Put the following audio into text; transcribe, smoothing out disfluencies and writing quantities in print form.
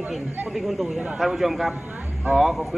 กินคนเป็นคนตูใช่ป่ะ ท่านผู้ชมครับอ๋อขอบคุณ